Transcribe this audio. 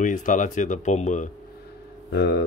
Instalație de pom.